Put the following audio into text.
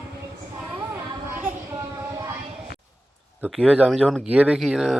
তো কী হয়েছে, আমি যখন গিয়ে দেখি না।